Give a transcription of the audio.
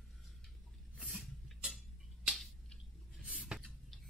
(no speech)